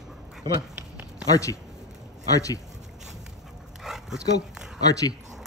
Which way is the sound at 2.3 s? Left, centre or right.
Centre.